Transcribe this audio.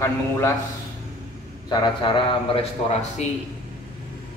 Akan mengulas cara-cara merestorasi.